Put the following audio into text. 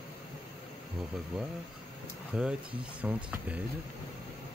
Au revoir, petit centipède.